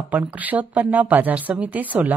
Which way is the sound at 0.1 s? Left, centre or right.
Right.